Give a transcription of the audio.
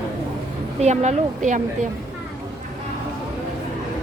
เตรียมแล้วลูกเตรียมเตรียม